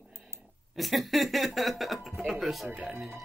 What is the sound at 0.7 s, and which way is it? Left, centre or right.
Speech, centre.